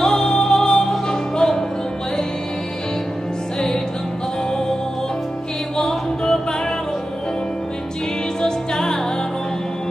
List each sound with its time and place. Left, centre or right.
0.0 s music: centre
5.8 s music: centre
8.4 s music: centre